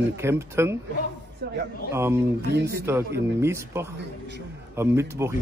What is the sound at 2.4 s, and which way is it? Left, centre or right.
Speech, right.